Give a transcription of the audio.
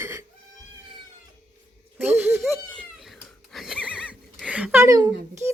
আরে ও কি?